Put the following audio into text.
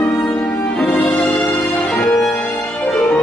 (no speech)